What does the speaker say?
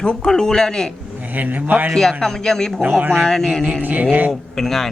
ทุบก็รู้แล้วนี่ เห็น พอเขี่ยเข้ามันจะมีผงออกมาแล้วนี่นี่ โอ้เป็นง่าย